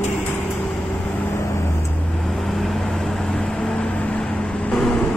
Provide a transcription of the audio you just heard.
(no speech)